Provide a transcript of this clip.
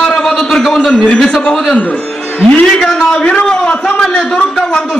ದುರ್ಗವೊಂದು ನಿರ್ಮಿಸಬಹುದೆಂದು. ಈಗ ನಾವಿರುವ ಹೊಸಮಲ್ಲೆ ದುರ್ಗ ಒಂದು.